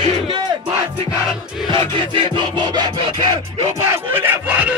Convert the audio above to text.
Mas esse cara, eu que sinto o meu poder, e o bagulho é evoluiu.